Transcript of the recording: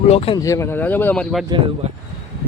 Block છે ને, જે મને રાજા બધા મારી વાત જોઈને ઊભા.